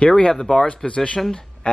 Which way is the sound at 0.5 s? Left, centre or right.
Left.